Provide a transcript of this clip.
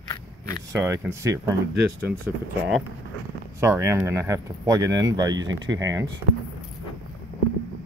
So I can see it from a distance if it's off. Sorry, I'm going to have to plug it in by using two hands.